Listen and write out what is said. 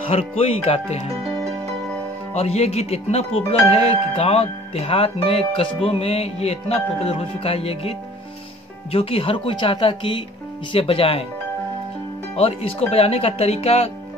हर कोई गाते हैं। और ये गीत इतना पॉपुलर है कि गांव देहात में, कस्बों में ये इतना पॉपुलर हो चुका है ये गीत, जो कि हर कोई चाहता कि इसे बजाएं। और इसको बजाने का तरीका।